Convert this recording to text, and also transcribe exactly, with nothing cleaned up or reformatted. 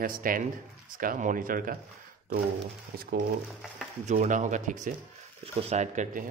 है स्टैंड इसका मॉनिटर का, तो इसको जोड़ना होगा ठीक से, इसको साइड करते हैं।